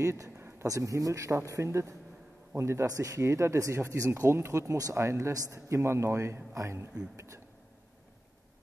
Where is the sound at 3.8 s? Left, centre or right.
Right.